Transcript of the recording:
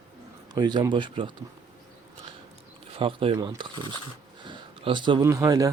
O yüzden boş bıraktım. Farklı bir mantık sonuçta. Aslında bunun hala.